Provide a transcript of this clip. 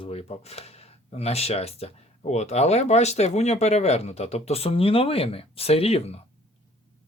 Випав. На щастя. От, але бачите, Вуньо перевернута, тобто сумні новини, все рівно.